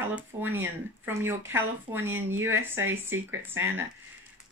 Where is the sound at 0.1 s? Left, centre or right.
Centre.